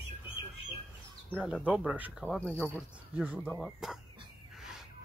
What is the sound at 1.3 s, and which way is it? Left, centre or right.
Speech, centre.